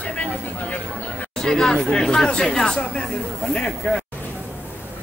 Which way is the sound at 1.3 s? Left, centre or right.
Centre.